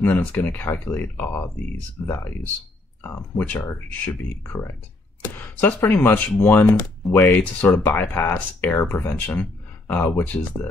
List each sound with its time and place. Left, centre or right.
0.0 s speech: left
3.0 s speech: left